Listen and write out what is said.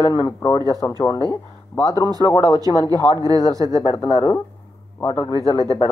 మేము ప్రొవైడ్ చేస్తాం చూడండి. బాత్రూమ్స్లో కూడా వచ్చి మనకి హాట్ గ్రీజర్స్ అయితే పెడుతున్నారు, వాటర్ గ్రీజర్లు అయితే పెడుతున్నారు.